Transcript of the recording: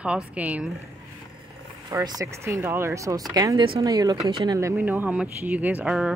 House game for $16. So scan this one at your location and let me know how much you guys are